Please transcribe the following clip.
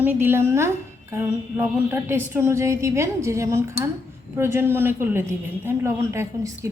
আমি দিলাম না, কারণ লবণটা টেস্ট অনুযায়ী দিবেন, যে যেমন খান প্রয়োজন মনে করলে দিবেন। তাই আমি লবণটা এখন স্কিপ।